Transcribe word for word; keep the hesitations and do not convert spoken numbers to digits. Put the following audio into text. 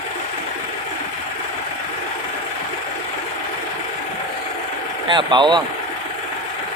ไอ้กระเป๋าอ่ะ.